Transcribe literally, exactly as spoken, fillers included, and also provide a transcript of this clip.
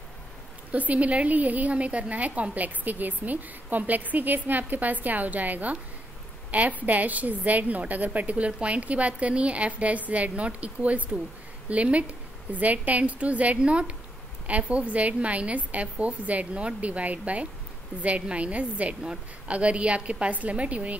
तो सिमिलरली यही हमें करना है कॉम्प्लेक्स के केस में। कॉम्प्लेक्स के केस में आपके पास क्या हो जाएगा, F dash Z not, अगर पर्टिकुलर पॉइंट की बात करनी है, f dash z naught equals to limit z tends to z naught f of z minus f of z naught divide by z minus z naught. अगर ये आपके पास limit unique.